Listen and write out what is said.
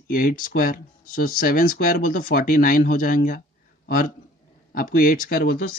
8 square. So 7 square बोलते 49 हो जाएगा और आपको 8 स्क्वायर बोलते।